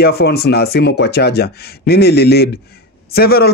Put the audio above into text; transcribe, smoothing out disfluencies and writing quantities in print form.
Earphones na simu kwa charger. Nini ililead? Several.